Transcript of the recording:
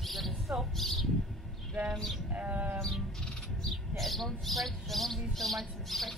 When it stops, then yeah, it won't scratch. There won't be so much scratch.